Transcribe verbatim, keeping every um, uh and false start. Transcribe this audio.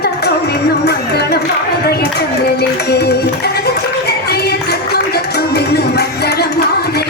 തത്വമെന്നു മദ്ദളം വാദയ ചന്ദ്രലേഖേ. തത്വം തത്വമെന്ന് മദ്ദളം.